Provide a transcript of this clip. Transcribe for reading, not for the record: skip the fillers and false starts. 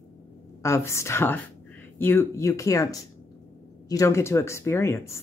of stuff, you don't get to experience.